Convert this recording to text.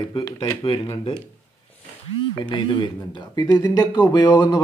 Type വരുന്നുണ്ട്, പിന്നെ ഇത് വരുന്നുണ്ട്. അപ്പോൾ ഇതിന്റെയൊക്കെ ഉപയോഗം എന്ന്